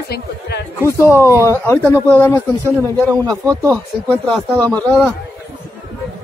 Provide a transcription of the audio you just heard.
Justo ahorita no puedo dar más condiciones, me enviaron una foto, se encuentra hasta amarrada.